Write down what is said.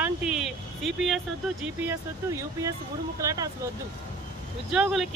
ఇలాంటి సిపిఎస్ వద్దు, జీపీఎస్ వద్దు, యూపీఎస్ మూడు ముక్కలాట అసలు వద్దు. ఉద్యోగులకి.